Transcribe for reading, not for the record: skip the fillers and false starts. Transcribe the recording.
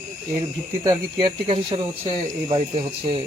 এর ভিত্তিতে আর কি কেয়ারটেকার হিসেবে হচ্ছে এই বাড়িতে হচ্ছে।